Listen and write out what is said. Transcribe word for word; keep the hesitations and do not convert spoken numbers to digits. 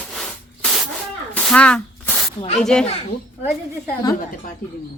হ্যাঁ, এই যে।